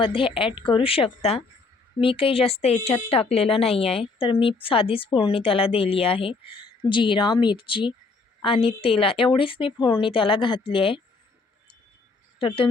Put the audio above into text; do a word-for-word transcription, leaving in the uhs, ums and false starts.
मध्ये ॲड करू शकता. मी काही जास्त याच्यात टाकलेलं नाही आहे, तर मी साधीच फोडणी त्याला दिली आहे. जिरा, मिरची आणि तेला एवढीच मी फोडणी त्याला घातली आहे. तर तुम्ही.